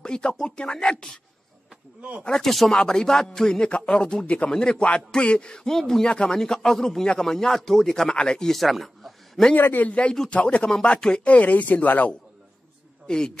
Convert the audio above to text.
I ka ko tiɲɛna net. Ala tɛ sɔn ma abada. I b'a to yen ne ka ordre de kama. Ne de ko a to yen n bonya kama, ni ka ordre bonya kama, n y'a to o de kama. Ala i ye sira minɛ, mais n yɛrɛ de ye layidu ta o de kama, n b'a to yen. E yɛrɛ y'i sen don a la o e.